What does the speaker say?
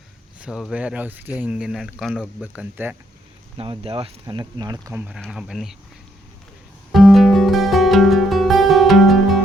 So where ಹೌಸ್ಗೆ ಹಿಂಗೆ ನಡ್ಕೊಂಡು ಹೋಗ್ಬೇಕಂತೆ. ನಾವು ದೇವಸ್ಥಾನಕ್ಕೆ ನೋಡ್ಕೊಂಬರೋಣ ಬನ್ನಿ.